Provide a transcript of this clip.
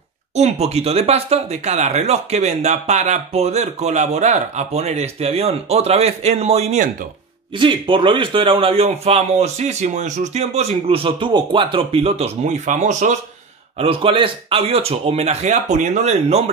Un poquito de pasta de cada reloj que venda para poder colaborar a poner este avión otra vez en movimiento. Y sí, por lo visto era un avión famosísimo en sus tiempos, incluso tuvo 4 pilotos muy famosos, a los cuales Aviocho homenajea poniéndole el nombre.